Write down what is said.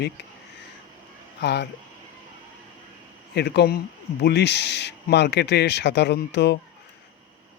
আর এরকম বুলিশ মার্কেটে সাধারণত।